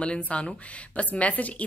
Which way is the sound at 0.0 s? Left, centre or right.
Left.